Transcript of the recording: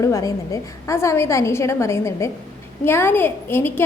പറയുന്നുണ്ട്. ആ സമയത്ത് അനീഷേട്ടൻ പറയുന്നുണ്ട്, എനിക്ക്.